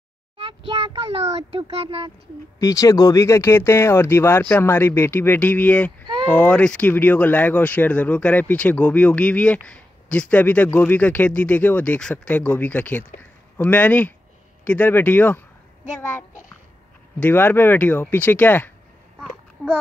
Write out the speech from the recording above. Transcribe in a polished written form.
क्या करो दुकान? पीछे गोभी का खेत है और दीवार पे हमारी बेटी बैठी हुई है और इसकी वीडियो को लाइक और शेयर ज़रूर करें। पीछे गोभी उगी हुई है, जिसने अभी तक गोभी का खेत नहीं देखे वो देख सकते हैं गोभी का खेत। उम्मी किधर बैठी हो? दीवार पे। दीवार पे बैठी हो। पीछे क्या है?